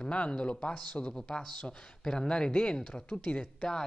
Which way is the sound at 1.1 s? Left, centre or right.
Centre.